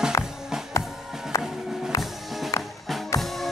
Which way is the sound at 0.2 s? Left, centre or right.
Left.